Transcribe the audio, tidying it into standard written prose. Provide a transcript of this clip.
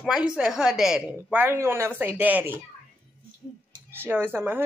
Why you say her daddy? Why you don't never say daddy? She always say my her.